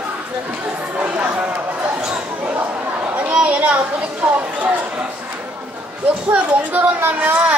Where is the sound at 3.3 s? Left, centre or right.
Right.